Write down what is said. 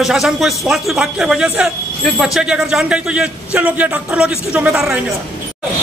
प्रशासन को इस स्वास्थ्य विभाग के वजह से इस बच्चे की अगर जान गई तो ये लोग, ये डॉक्टर लोग इसके जिम्मेदार रहेंगे सर।